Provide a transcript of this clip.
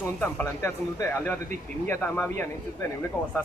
Hontan planteatzen dute alde batetik 2012an egin zuten ehuneko.